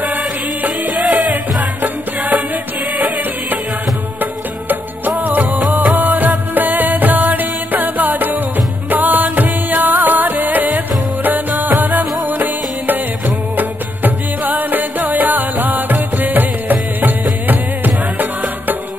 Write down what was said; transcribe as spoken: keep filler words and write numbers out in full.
કરીએ કંચન કેરી અનૂપ. ઓ રત્ને જડિત બાજુ બાંધિયા રે, સુર નર મુનિને ભૂપ, જીવન જોયા લાગ છે રે.